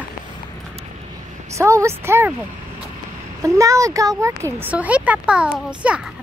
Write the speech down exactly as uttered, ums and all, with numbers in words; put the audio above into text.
So it was terrible. But now it got working. So hey, Pepples, yeah.